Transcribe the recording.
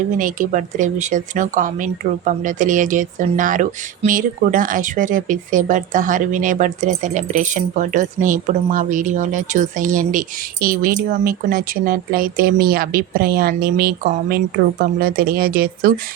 వినయ్కి birthday విషెస్ను comment రూపంలో తెలియజేస్తున్నారు. మీరు కూడా ఐశ్వర్య పిస్సే భర్త హరివినయ్ బర్త్డే సెలబ్రేషన్ ఫొటోస్ను ఇప్పుడు మా వీడియోలో చూసేయండి. ఈ వీడియో మీకు నచ్చినట్లయితే మీ అభిప్రాయాన్ని మీ కామెంట్ రూపంలో తెలియజేస్తూ.